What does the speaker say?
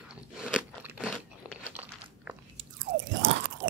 (no speech)